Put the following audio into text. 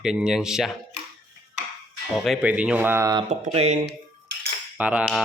Ganyan siya. Okay, pwede nyo nga pukpukin para